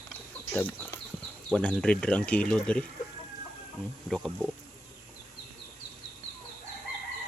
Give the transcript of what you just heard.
Tag 100 ra ang kilo diri. Duha ka buok.